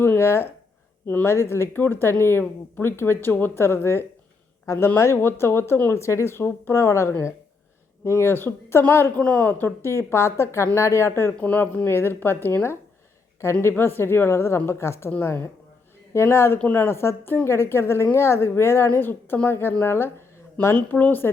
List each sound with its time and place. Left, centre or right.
0.0 s speech: left
4.6 s speech: left
4.9 s speech: left
11.3 s speech: left
20.7 s a woman's voice: left